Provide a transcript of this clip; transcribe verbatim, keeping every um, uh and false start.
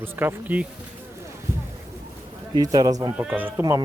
Truskawki. I teraz Wam pokażę. Tu mamy